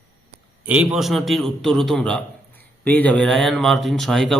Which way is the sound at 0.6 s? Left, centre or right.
Centre.